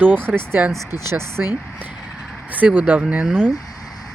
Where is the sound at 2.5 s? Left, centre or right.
Right.